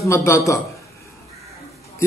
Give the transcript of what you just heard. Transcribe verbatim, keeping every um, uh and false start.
मतदाता।